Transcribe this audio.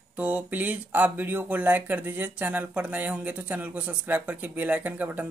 तो प्लीज़ आप वीडियो को लाइक कर दीजिए, चैनल पर नए होंगे तो चैनल को सब्सक्राइब करके बेल आइकन का बटन।